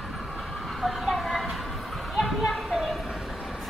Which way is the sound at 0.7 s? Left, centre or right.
Centre.